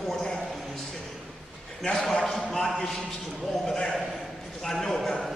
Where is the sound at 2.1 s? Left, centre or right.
Centre.